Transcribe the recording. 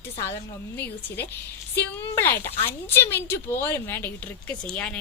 സാധനങ്ങളൊന്നും യൂസ് ചെയ്ത് സിമ്പിളായിട്ട് 5 മിനിറ്റ് പോലും വേണ്ട ഈ ട്രിക്ക് ചെയ്യാനായിട്ട്.